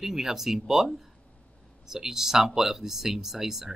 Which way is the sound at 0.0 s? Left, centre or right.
Centre.